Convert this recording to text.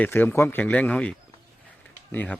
เสริมความแข็งแรงเฮาอีก นี่ครับ